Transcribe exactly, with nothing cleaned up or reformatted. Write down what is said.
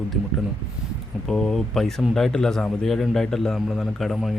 ബുദ്ധിമുട്ടാണ്. അപ്പോൾ പൈസ ഉണ്ടായിട്ടല്ല, സാമ്പത്തികമായിട്ട് ഉണ്ടായിട്ടല്ല, നമ്മളെന്നാലും കടം വാങ്ങി.